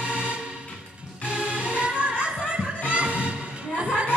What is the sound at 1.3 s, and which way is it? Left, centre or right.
Music, right.